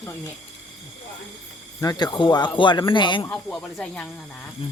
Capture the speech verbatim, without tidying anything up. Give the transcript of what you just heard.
หน่อยแม่ นอกจากขัวขัวแล้วมันแห้ง เฮาขัวบ่ได้ใส่หยังอะนะ